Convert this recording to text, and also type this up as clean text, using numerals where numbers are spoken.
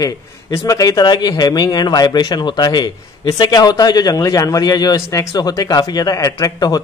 है। इसमें कई तरह की Hamming and vibration होता है। इससे क्या होता है, जो जंगली जानवर या जो स्नैक्स होते हैं काफी ज्यादा अट्रैक्ट होते।